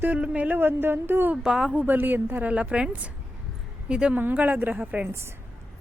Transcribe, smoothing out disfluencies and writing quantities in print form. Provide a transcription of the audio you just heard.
ಮೇಲೆ ಒಂದೊಂದು ಬಾಹುಬಲಿ ಅಂತಾರಲ್ಲ ಫ್ರೆಂಡ್ಸ್, ಇದು ಮಂಗಳ ಗ್ರಹ ಫ್ರೆಂಡ್ಸ್.